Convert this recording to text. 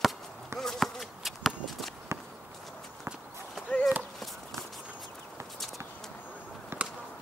3-1.